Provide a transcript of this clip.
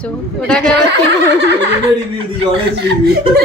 ওটাকে আবার কি? রিভিউ দিই, অনেস্ট রিভিউ।